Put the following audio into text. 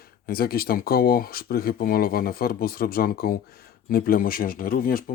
Więc jakieś tam koło, szprychy pomalowane farbą srebrzanką, nyple mosiężne również